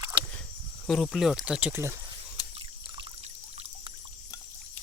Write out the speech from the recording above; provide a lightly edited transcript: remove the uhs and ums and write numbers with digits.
रुपली वाटतं चिखलात.